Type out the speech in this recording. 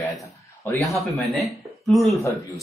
था और यहां पे मैंने plural verb use.